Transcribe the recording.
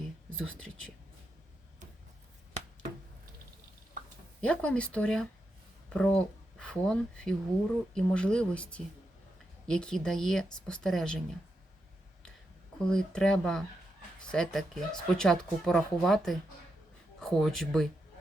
Зустрічі. Як вам історія про фон, фігуру і можливості, які дає спостереження? Коли треба все-таки спочатку порахувати, хоч би.